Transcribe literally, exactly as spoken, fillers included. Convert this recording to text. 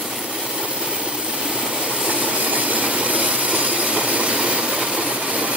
(no speech)